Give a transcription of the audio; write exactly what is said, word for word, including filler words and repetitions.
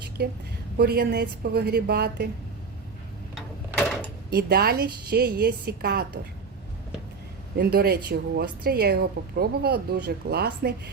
Бур'янець повигрібати. І далі ще є сікатор. Він, до речі, гострий, я його попробувала, дуже класний.